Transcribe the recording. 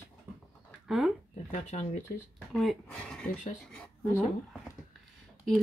Hein? T'as peur de faire une bêtise? Ouais. Tu veux que je fasse? Non. C'est bon. Et